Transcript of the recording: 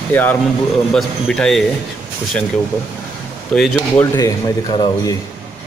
ये आर्म बस बिठाए है कुशन के ऊपर। तो ये जो बोल्ट है मैं दिखा रहा हूँ, ये।